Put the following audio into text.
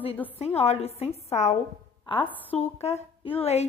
Cozido sem óleo e sem sal, açúcar e leite.